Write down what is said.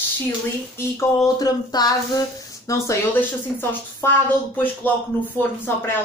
Chili e com a outra metade, não sei, eu deixo assim só estufado ou depois coloco no forno só para ela.